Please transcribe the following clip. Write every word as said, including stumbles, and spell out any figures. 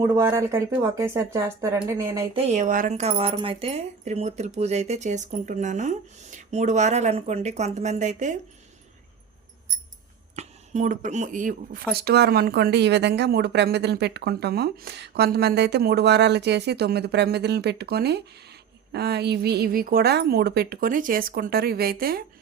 మూడు వారాలు కలిపి ఒకేసారి చేస్తారండి. నేనైతే ఏ వారంకి ఆ వారం అయితే త్రిమూర్తుల పూజ అయితే చేసుకుంటున్నాను. మూడు వారాలు అనుకోండి, కొంతమంది అయితే మూడు ఈ ఫస్ట్ వారం అనుకోండి, ఈ విధంగా మూడు ప్రమిదలను పెట్టుకుంటాము. కొంతమంది అయితే మూడు వారాలు చేసి తొమ్మిది ప్రమిదలను పెట్టుకొని ఇవి ఇవి కూడా మూడు పెట్టుకొని చేసుకుంటారు. ఇవి అయితే.